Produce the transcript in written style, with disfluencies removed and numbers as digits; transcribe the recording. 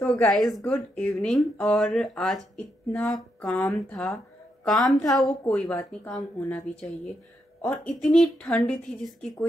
तो guys good evening. और आज इतना काम था वो कोई बात नहीं, काम होना भी चाहिए। और इतनी ठंड थी जिसकी कोई